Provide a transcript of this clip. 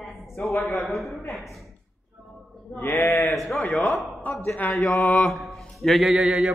So what you are going to do next? Yes, draw your object, your